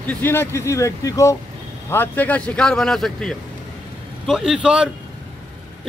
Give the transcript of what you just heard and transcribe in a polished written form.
किसी न किसी व्यक्ति को हादसे का शिकार बना सकती है। तो इस और।